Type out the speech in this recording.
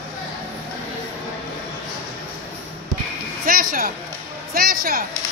Sasha! Sasha!